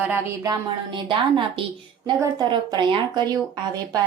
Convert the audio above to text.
કરાવી બ્રાહ્મણોને દાન આપી નગર તરફ પ્રયાણ કર્યું. આ વેપારી.